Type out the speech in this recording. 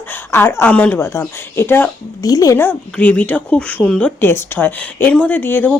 আর almond বাদাম। এটা দিলে না গ্রেভিটা খুব সুন্দর টেস্ট হয়। এর মধ্যে দিয়ে দেবো।